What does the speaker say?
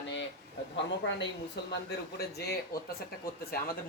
মানে ধর্মপ্রাণ এই মুসলমানদের উপরে যে অত্যাচারটা করতেছে, আমাদের।